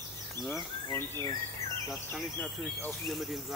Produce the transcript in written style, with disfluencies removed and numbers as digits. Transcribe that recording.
Ne? Und das kann ich natürlich auch hier mit den